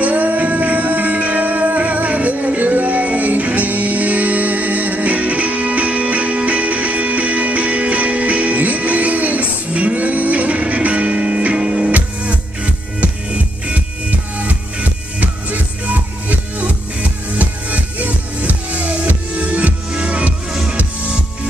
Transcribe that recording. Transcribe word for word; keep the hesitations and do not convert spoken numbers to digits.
Than lightning in this room. Just like you, I never hear the